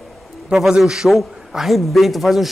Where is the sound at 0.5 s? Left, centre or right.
Centre.